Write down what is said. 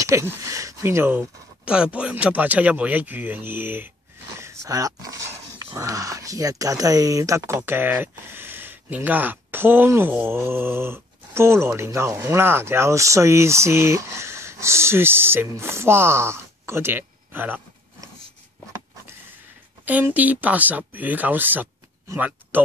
經邊度都係波音787一模一樣嘢，係啦。哇！呢一架都係德國嘅廉價波羅廉價航空啦，有瑞士雪城花嗰隻係啦。MD 80與90密度。